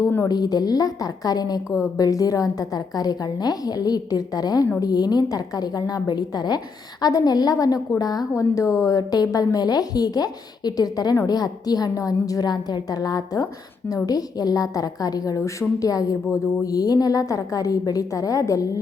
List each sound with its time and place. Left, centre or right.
0.3 s a woman's voice: left
8.4 s a woman's voice: left